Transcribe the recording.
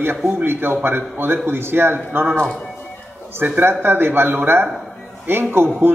Pública o para el Poder Judicial. No, no, no. Se trata de valorar en conjunto.